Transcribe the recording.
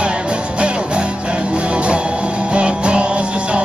Pirates, well, ragtag will roll across the